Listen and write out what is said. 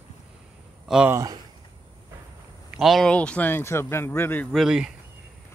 All of those things have been really, really